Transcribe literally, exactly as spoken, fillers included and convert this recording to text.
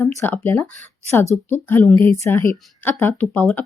चमचा आपल्याला साजूक तूप घालून घ्यायचं आहे. आता तुपावर.